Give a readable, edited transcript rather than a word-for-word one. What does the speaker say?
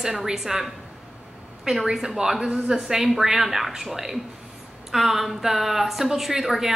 In a recent blog. This is the same brand actually. The Simple Truth Organic.